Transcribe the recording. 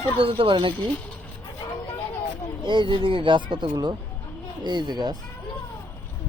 করতে যেতে পারে নাকি? এই যেদিকে গাছ কতগুলো, এই যে গাছ।